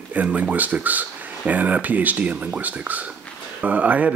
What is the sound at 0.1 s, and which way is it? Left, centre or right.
Speech, right.